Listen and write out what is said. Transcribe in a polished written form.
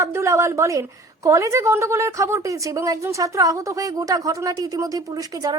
আব্দুল আওয়াল বলেন, কলেজে গন্ডগোলের খবর পেয়েছি এবং একজন ছাত্র আহত হয়ে গোটা ঘটনাটি ইতিমধ্যে পুলিশকে জানানো।